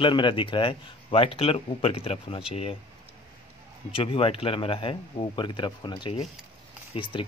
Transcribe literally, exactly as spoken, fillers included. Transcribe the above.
Colour मेरा दिख रहा है, वाइट कलर ऊपर की तरफ होना चाहिए। जो भी वाइट कलर मेरा है वो ऊपर की तरफ होना चाहिए इस तरीके।